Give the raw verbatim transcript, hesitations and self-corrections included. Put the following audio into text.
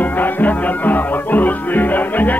Szokás kezdem támad, boros lővel megyek.